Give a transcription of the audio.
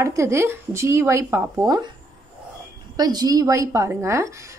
அடுத்தது ஜிஒய் பார்ப்போம். இப்போ ஜிஒய் பாருங்க.